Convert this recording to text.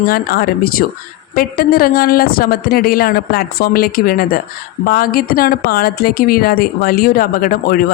ആരംഭിച്ചു. പെട്ടെന്നിറങ്ങാനുള്ള ശ്രമത്തിനിടയിലാണ് പ്ലാറ്റ്ഫോമിലേക്ക് വീണത്. ഭാഗ്യത്തിനാണ് പാളത്തിലേക്ക് വീഴാതെ വലിയൊരു അപകടം ഒഴിവായത്.